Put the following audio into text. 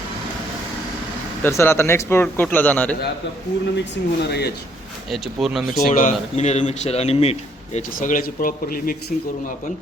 तर सर, आता next product कुठला जाणार आहे? आता आपला पूर्ण मिक्सिंग होणार आहे याची. याची पूर्ण मिक्सिंग होणार आहे. सोडा, मिनरल मिक्सचर आणि मीठ याची सगळ्याची प्रॉपरली मिक्सिंग करून आपण.